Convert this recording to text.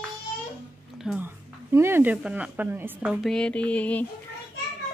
Tuh, ini ada pernak-pernik stroberi.